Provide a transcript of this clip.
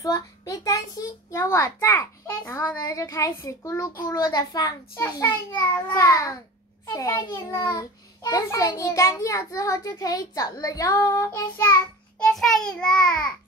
说：“别担心，有我在。”然后呢，就开始咕噜咕噜的放气，放水泥。等水泥干掉之后，就可以走了哟。要下雨了。